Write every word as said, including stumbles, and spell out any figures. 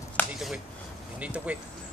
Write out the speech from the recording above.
You need the whip. You need the whip.